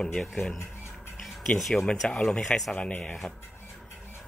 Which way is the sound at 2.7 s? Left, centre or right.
Left.